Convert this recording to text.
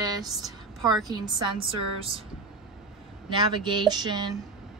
Parking sensors, navigation.